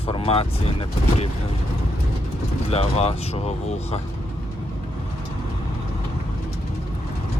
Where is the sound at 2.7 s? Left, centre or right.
Centre.